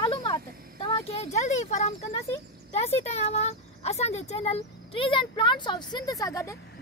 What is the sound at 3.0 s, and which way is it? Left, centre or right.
A child's voice, left.